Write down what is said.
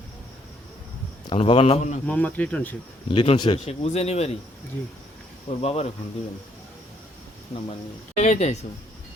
আপনার বাবার নাম? মোহাম্মদ লিটন শেখ। লিটন শেখ। শেখ উজেনি বাড়ি? জি। ওর বাবার ফোন দিবেন নাম্বার নিয়ে। জায়গাইতে আইছো?